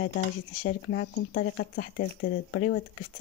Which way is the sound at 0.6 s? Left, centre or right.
Left.